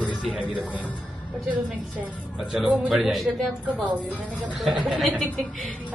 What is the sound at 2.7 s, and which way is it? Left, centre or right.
Speech, centre.